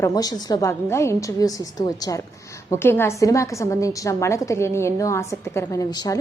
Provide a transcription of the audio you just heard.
ప్రమోషన్స్లో భాగంగా ఇంటర్వ్యూస్ ఇస్తూ వచ్చారు. ముఖ్యంగా సినిమాకి సంబంధించిన మనకు తెలియని ఎన్నో ఆసక్తికరమైన విషయాలు.